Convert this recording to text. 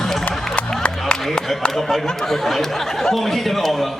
ตามนี้ใครไปก็ไปไปไป พ่อไม่คิดจะไปออกเหรอ